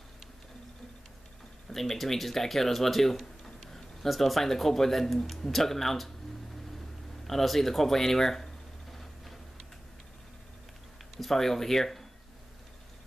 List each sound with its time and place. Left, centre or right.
1.7 s speech: centre
7.2 s speech: centre
8.9 s a sound: centre
11.1 s speech: centre